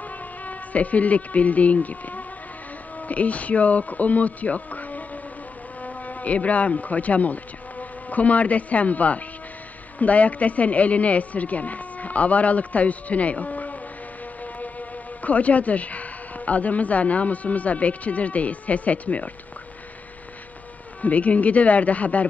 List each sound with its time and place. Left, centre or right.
0.5 s a woman's voice: left
21.0 s a woman's voice: left